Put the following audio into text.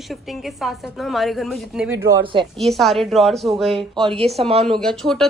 shifting के साथ साथ ना हमारे घर में जितने भी ड्रॉर्स हैं, ये सारे ड्रॉर्स हो गए और ये सामान हो गया, छोटा